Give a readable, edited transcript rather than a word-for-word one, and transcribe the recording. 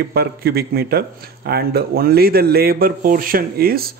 Per cubic meter, and only the labor portion is